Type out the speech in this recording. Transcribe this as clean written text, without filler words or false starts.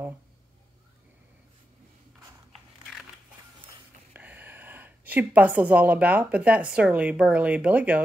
She bustles all about, but that surly, burly billygoat